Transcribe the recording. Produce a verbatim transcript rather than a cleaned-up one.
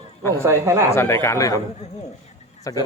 ลงใส่ให้หน้า สั่นได้การเลยครับ สัก